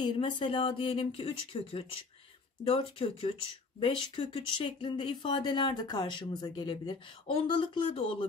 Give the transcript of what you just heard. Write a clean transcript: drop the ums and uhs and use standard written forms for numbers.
Mesela diyelim ki 3 kök 3, 4 kök 3, 5 kök 3 şeklinde ifadeler de karşımıza gelebilir. Ondalıklı da olabilir.